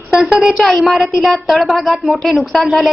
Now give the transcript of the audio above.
संसदेच्या इमारतीला तळभागात मोठे नुकसान झाले.